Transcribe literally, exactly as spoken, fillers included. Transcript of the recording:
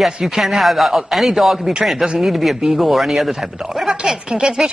Yes, you can have, uh, any dog can be trained. It doesn't need to be a beagle or any other type of dog. What about kids? Can kids be